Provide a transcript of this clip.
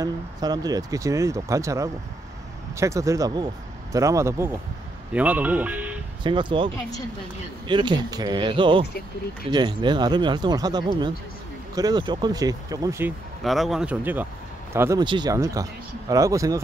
사람들이 어떻게 지내는지도 관찰하고 책도 들여다보고 드라마도 보고 영화도 보고 생각도 하고 이렇게 계속 이제 내 나름의 활동을 하다 보면 그래도 조금씩 조금씩 나라고 하는 존재가 다듬어지지 않을까 라고 생각.